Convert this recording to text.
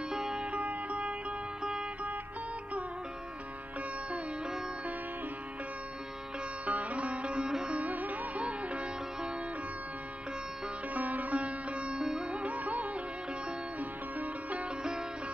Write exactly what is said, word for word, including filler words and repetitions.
(no speech)